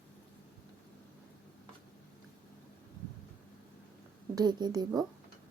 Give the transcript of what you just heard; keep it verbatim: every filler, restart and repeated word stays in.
ঢেকে দেব।